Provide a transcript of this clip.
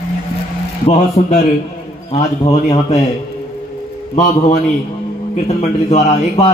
बहुत सुंदर आज भवन यहाँ पे माँ भवानी कीर्तन मंडली द्वारा एक बार।